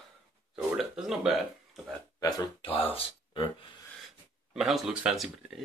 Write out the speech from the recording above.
So that's not bad. Not bad. Bathroom, tiles. My house looks fancy, but